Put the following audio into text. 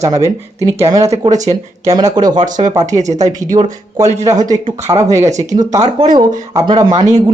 জানাবেন। তিনি ক্যামেরাতে করেছেন, ক্যামেরা করে হোয়াটসঅ্যাপে পাঠিয়েছে, তাই ভিডিওর কোয়ালিটিটা হয়তো একটু খারাপ হয়ে গেছে, কিন্তু তারপরেও আপনারা মানিয়ে।